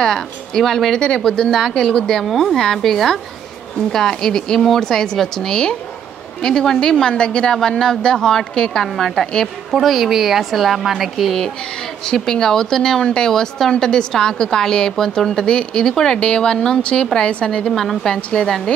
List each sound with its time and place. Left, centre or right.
0.0 s a woman's voice: centre
0.9 s a woman's voice: left
2.2 s a woman's voice: centre
8.8 s a woman's voice: centre
12.1 s a woman's voice: centre
13.3 s a woman's voice: centre